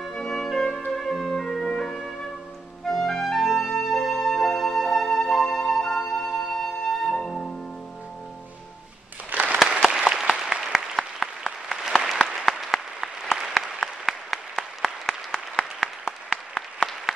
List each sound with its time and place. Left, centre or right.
0.1 s music: centre
2.8 s clarinet: centre
6.1 s music: centre
9.3 s applause: right
9.8 s applause: centre